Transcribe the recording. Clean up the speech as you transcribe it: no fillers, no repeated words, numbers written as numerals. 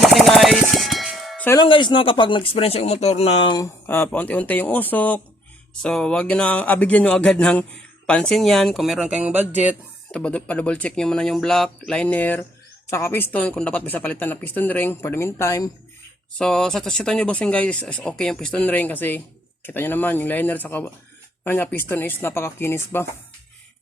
Bossing guys. So yun lang guys, no, kapag nag-experience yung motor ng paunti-unti yung usok, so wag nyo na, bigyan nyo agad ng pansin yan. Kung meron kayong budget, pa-double check nyo muna yung block, liner, saka piston, kung dapat ba sa palitan ng piston ring for the meantime. So sa ito nyo bossing guys, is okay yung piston ring kasi kita nyo naman yung liner saka ano, piston is napakakinis ba.